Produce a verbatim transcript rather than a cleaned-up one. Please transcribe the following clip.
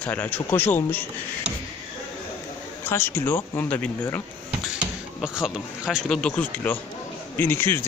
Çok hoş olmuş. Kaç kilo onu da bilmiyorum. Bakalım kaç kilo? dokuz kilo. bin iki yüz.